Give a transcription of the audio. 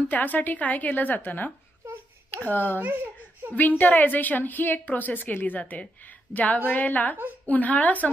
त्यासाठी काय केलं जातं ना, विंटरायझेशन ही एक प्रोसेस केली जाते. ज्या वेळेला उन्हाळा.